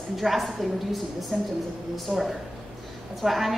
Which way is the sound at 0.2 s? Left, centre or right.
Centre.